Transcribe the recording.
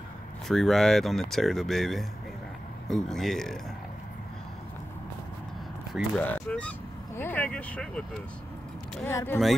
Free ride on the turtle, baby. Free ride. Ooh, yeah. Free ride. This? You can't get straight with this. Yeah, Man,